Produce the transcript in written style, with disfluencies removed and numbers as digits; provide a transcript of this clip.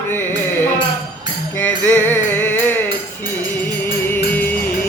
কেঁদেছি।